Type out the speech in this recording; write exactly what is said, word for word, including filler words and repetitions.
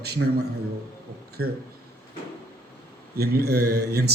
ഭക്ഷണമായോ ഒക്കെ എൻ.